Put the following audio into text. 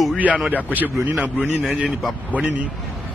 Wia no ɔde akɔhyɛ buroni na buroni na ɛyɛ nipa bɔne ni.